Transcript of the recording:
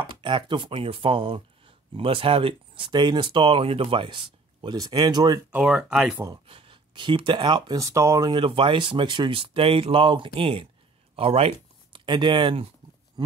Active on your phone. You must have it stayed installed on your device, whether it's Android or iPhone. Keep the app installed on your device. Make sure you stay logged in. All right. And then